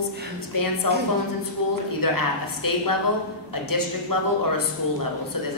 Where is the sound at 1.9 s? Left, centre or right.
Left.